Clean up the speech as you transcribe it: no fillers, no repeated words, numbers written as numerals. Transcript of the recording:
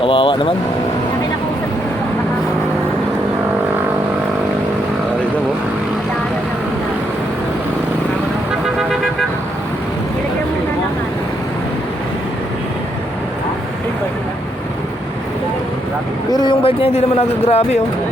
Kawawa naman. Kaya kinakausap ko baka Ari daw, oh. Madaanan lang nila. Ilagyan muna ng ano. Pero yung bike niya hindi naman nagagrabe, oh.